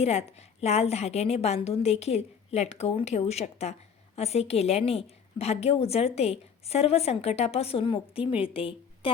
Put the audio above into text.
मंदिरात लाल धाग्याने बांधून देखील लटकवून ठेवू शकता. असे केल्याने भाग्य उजळते, सर्व संकटापासून मुक्ती मिळते.